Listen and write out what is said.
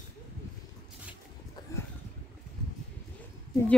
Идем.